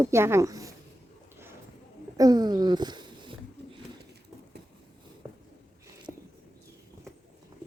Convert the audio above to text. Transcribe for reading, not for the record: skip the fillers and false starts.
ทุกอย่าง เออ